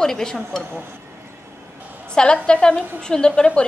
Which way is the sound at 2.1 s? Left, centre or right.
Centre.